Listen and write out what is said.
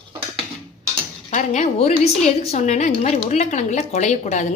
பாருங்கள், ஒரு விசில் எதுக்கு சொன்னேன்னா இந்த மாதிரி உருளைக்கிழங்குல குழையக்கூடாதுங்க.